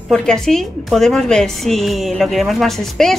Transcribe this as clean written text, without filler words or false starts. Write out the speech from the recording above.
Porque así podemos ver si lo queremos más espeso.